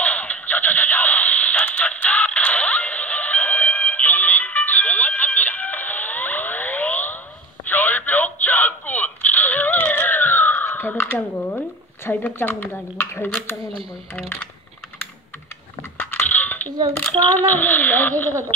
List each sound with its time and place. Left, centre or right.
0.0 s radio: left
4.5 s music: left
7.6 s a sound: left
12.9 s speech: left
14.1 s speech: left
16.0 s coin: left
17.2 s a child's voice: left